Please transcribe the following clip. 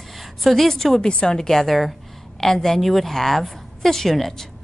So these two would be sewn together, and then you would have this unit.